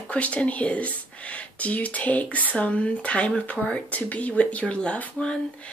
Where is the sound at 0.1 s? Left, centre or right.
Left.